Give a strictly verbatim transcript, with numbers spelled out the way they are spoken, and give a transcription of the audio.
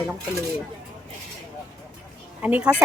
ลงไปเลย อันนี้เขาใส่